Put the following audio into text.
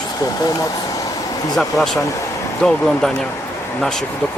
Wszystko o pomoc i zapraszam do oglądania naszych dokumentów.